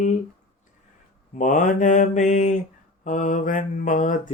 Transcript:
മനമേ അവൻ.